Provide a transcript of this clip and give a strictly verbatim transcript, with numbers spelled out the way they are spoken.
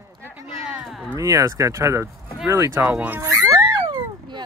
Look at Mia. Mia's gonna try the really tall one. Woo!